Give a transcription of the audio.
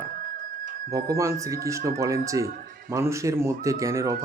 ভগবান শ্রীকৃষ্ণ বলেন যে মানুষের মধ্যে জ্ঞানের অভাব।